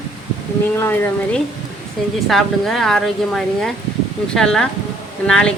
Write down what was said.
நீங்களும் இதை மாதிரி செஞ்சு சாப்பிடுங்க, ஆரோக்கியமாக இருங்க. இன்ஷால்லா நாளைக்கு.